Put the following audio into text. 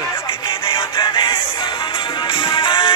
Lo que quede otra vez.